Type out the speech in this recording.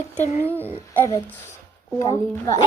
Mi? Evet. Galiba.